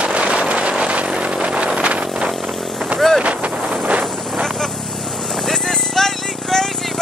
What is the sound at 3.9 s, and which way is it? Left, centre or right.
Boat, right.